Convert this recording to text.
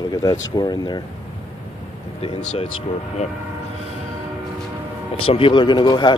Look at that score in there. The inside score. Yeah. Some people are going to go hatch.